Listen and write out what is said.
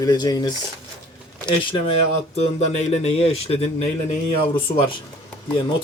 Bileceğiniz, eşlemeye attığında neyle neyi eşledin, neyle neyin yavrusu var diye not.